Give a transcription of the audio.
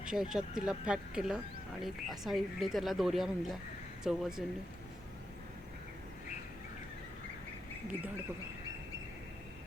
ह्याच्यात तिला पॅक केलं आणि साईडने त्याला दोऱ्या बांधल्या चौबाजूने. गिधाड बघा.